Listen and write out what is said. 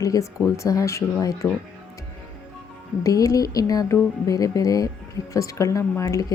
ಮಕ್ಕಳಿಗೆ ಸ್ಕೂಲ್ ಸಹ ಶುರುವಾಯಿತು. ಡೈಲಿ ಏನಾದರೂ ಬೇರೆ ಬೇರೆ ಬ್ರೇಕ್ಫಾಸ್ಟ್ಗಳನ್ನ ಮಾಡಲಿಕ್ಕೆ.